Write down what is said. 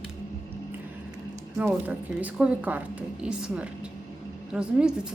Знову таки, військові карти і смерть. Розумієте, це